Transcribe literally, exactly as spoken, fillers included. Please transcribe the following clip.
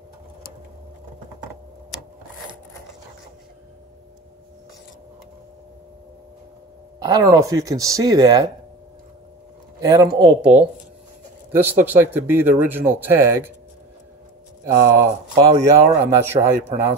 I don't know if you can see that. Adam Opel. This looks like to be the original tag. Uh, Bao Yauer, I'm not sure how you pronounce